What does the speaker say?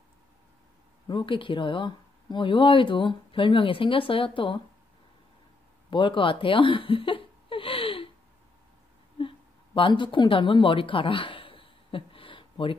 이렇게 길어요. 요 아이도 별명이 생겼어요, 또. 뭘 것 같아요? 완두콩 닮은 머리카락.